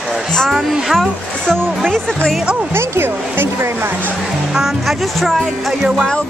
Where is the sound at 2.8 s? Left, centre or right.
Right.